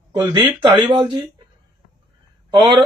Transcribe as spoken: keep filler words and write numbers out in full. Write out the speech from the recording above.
کلدیپ دھالیوال جی اور۔